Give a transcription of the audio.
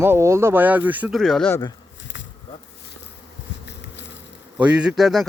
Ama oğul da bayağı güçlü duruyor Ali abi. Bak. O yüzüklerden.